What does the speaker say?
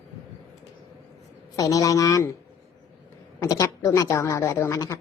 ใส่ในรายงาน มันจะแคปรูปหน้าจอของเราโดยอัตโนมัตินะครับ